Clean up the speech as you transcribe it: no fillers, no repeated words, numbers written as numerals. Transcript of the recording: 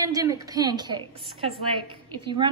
Pandemic pancakes, because like if you run